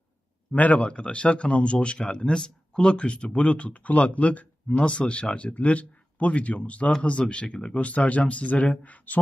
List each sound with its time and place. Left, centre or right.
0.5 s speech: left